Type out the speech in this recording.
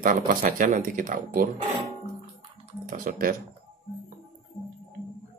Kita lepas saja, nanti kita ukur, kita solder.